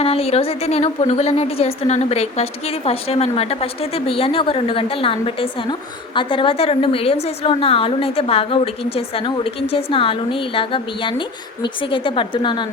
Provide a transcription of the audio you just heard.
ఈరోజు అయితే నేను పునుగులు అనేవి చేస్తున్నాను బ్రేక్ఫాస్ట్కి. ఇది ఫస్ట్ టైం అనమాట. ఫస్ట్ అయితే బియ్యాన్ని ఒక 2 గంటలు నానబెట్టేశాను. ఆ తర్వాత 2 మీడియం సైజులో ఉన్న ఆలుని అయితే బాగా ఉడికించేసాను. ఉడికించేసిన ఆలుని ఇలాగా బియ్యాన్ని మిక్సీకి అయితే పడుతున్నాను.